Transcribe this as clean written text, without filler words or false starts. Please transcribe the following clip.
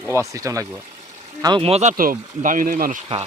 Over system লাগবে। আমাকে মজা তো দামি দামি মানুষ খা।